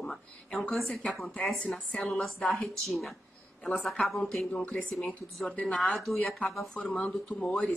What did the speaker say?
É um câncer que acontece nas células da retina. Elas acabam tendo um crescimento desordenado e acaba formando tumores.